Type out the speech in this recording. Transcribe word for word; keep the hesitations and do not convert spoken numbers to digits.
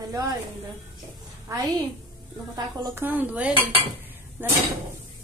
Melhor ainda. Aí, eu vou estar colocando ele nessa...